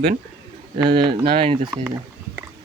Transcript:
নাড়াই নিতেছে।